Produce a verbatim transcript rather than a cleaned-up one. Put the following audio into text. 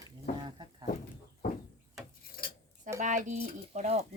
นาคักคัก สบายดีอีกรอบ